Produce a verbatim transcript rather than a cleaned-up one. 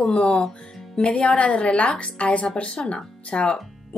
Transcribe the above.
Como media hora de relax a esa persona. O sea,